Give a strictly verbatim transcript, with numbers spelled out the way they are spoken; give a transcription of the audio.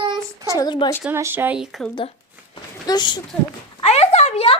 Çadır baştan aşağı yıkıldı. Dur şu taraf. Ayaz abi.